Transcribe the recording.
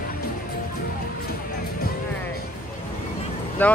Alright. No,